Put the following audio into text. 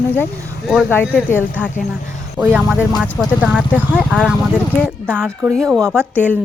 যায়, ওর গাড়িতে তেল থাকে না, ওই আমাদের মাঝপথে দাঁড়াতে হয় আর আমাদেরকে দাঁড় করিয়ে ও আবার তেল।